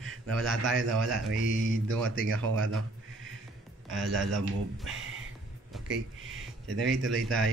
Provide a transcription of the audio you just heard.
Nawala tayo, nawala. May dumating akong ano, Lalamove. Okay. So anyway, tuloy tayo.